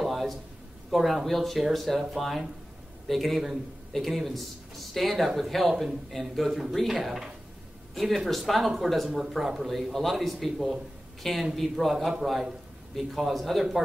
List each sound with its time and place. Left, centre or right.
0.0 s a sound: centre
0.8 s speech: centre
11.9 s a man's voice: centre